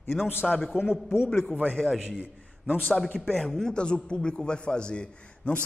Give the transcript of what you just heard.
E não sabe como o público vai reagir, não sabe que perguntas o público vai fazer, não